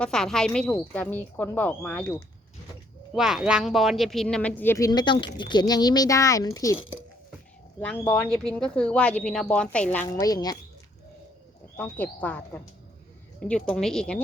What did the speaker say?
ภาษาไทยไม่ถูกแต่มีคนบอกมาอยู่ ว่าลังบอนยายพินนะมันยายพินไม่ต้องเขียนอย่างนี้ไม่ได้มันผิด ลังบอนยายพินก็คือว่ายายพินเอาบอนใส่ลังไว้อย่างเงี้ย ต้องเก็บฝาดกัน มันอยู่ตรงนี้อีกนะ